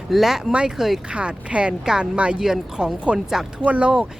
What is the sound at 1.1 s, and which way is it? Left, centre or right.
Speech, right.